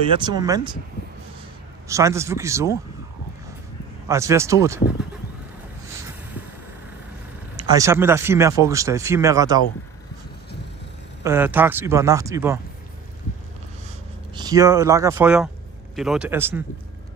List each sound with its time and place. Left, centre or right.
0.1 s speech: centre
1.9 s speech: centre
4.1 s speech: centre
7.5 s speech: centre
11.2 s speech: centre
14.3 s speech: centre